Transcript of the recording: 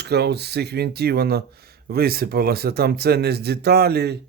От з цих винтів вона висипалася. Там це не з деталей.